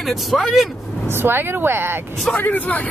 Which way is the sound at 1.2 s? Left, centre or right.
Right.